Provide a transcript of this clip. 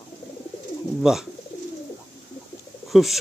বাহ, খুব।